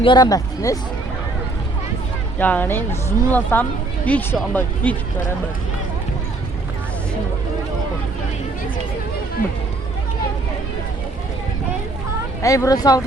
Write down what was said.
Göremezsiniz. Yani zoomlasam hiç ama hiç göremezsiniz. Hey, burası altı.